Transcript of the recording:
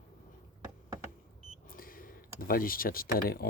24.